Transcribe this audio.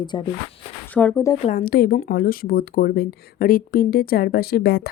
যাবে। সর্বদা ক্লান্ত এবং অলস বোধ করবেন। হৃৎপিণ্ডের চারপাশে ব্যথা।